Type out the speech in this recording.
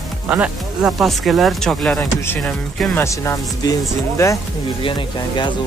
Mana zapaskalar, choklardan ko'rishingiz mumkin. Mashinamiz benzinda yurgan ekan, gaz.